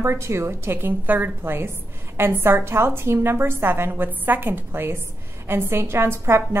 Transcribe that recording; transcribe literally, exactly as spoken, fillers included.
Number two taking third place, and Sartell Team number seven with second place, and Saint John's Prep